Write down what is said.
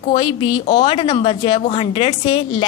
कोई भी odd number जो है वो 100 से।